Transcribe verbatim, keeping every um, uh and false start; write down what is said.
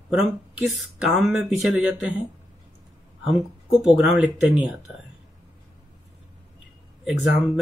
पर हम किस काम में पीछे रह जाते हैं, हमको प्रोग्राम लिखते नहीं आता है। एग्जाम में।